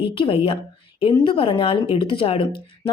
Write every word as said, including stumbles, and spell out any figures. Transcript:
ഇക്ക് വയ്യ. എന്തു പറഞ്ഞാലും എടുത്തു ചാടും.